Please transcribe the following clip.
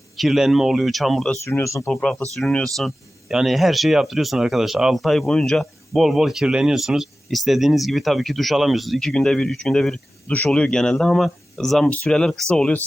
Kirlenme oluyor, çamurda sürünüyorsun, toprakta sürünüyorsun. Yani her şeyi yaptırıyorsun arkadaşlar. 6 ay boyunca bol bol kirleniyorsunuz. İstediğiniz gibi tabii ki duş alamıyorsunuz. 2 günde bir, 3 günde bir duş oluyor genelde ama süreler kısa oluyor.